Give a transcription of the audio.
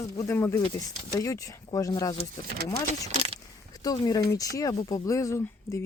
Будемо дивитись. Дають кожен раз ось таку бумажечку. Хто в Мірамічі або поблизу, дивіться.